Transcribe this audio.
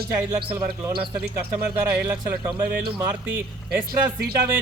నుంచి 5 లక్షల వరకు లోన్ వస్తుంది. కస్టమర్ ధర 7,90,000. మారుతి ఎస్క్రాస్ సీటా.